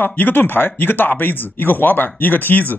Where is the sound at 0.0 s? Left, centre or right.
Left.